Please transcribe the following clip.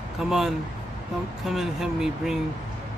Come on, come and help me bring.